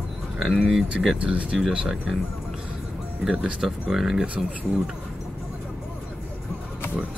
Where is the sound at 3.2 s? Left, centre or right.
Centre.